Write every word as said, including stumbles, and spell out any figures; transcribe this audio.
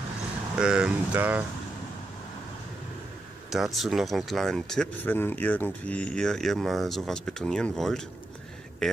Ähm, da dazu noch einen kleinen Tipp, wenn irgendwie ihr, ihr mal sowas betonieren wollt.